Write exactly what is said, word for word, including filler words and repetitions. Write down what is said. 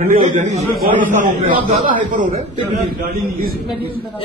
ठंडे हो जाए, कौन रास्ता रोक रहे हैं? आप ज्यादा हाइपर हो रहे हैं।